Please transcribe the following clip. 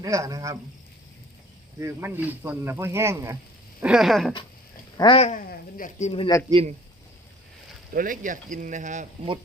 เด้อนะครับ คือมันดีสนนะเพราะแห้งอ่ะ เพิ่นอยากกินเพิ่นอยากกิน ตัวเล็กอยากกินนะครับมุด